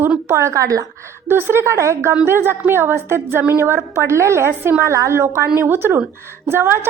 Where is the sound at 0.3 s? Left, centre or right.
Right.